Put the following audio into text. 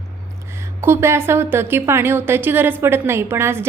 खूप वेळा असं होतं की पाणी ओतायची गरज पडत नाही, पण आज.